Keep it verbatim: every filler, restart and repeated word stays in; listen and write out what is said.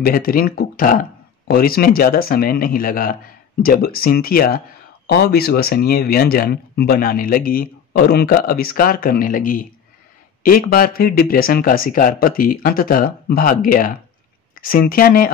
बेहतरीन कुक था और इसमें ज़्यादा समय नहीं लगा जब सिंथिया अविश्वसनीय व्यंजन बनाने लगी और उनका आविष्कार करने लगी। एक बार फिर डिप्रेशन का शिकार पति अंततः भाग गया। सिंथिया ने।